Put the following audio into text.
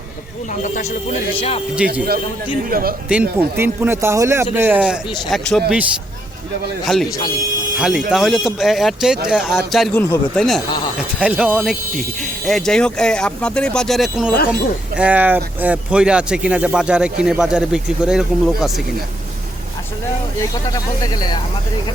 পুন আমরা তো আসলে পুনের হিসাব। জি জি। 3 পুন। 3 পুনে তাহলে আপনি 120 হালি। হালি, তাহলে তো এর চেয়ে 4 গুণ হবে, তাই না? তাহলে অনেকটি। যাই হোক, আপনাদের এই বাজারে কোনো রকম ফৈরা আছে কিনা, যে বাজারে কিনে বাজারে বিক্রি করে এরকম লোক আছে কিনা? আসলে এই কথাটা বলতে গেলে আমাদের এখানে।